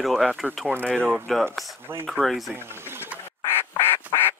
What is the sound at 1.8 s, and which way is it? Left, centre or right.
Speech, right.